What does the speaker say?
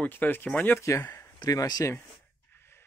Китайские монетки 3 на 7.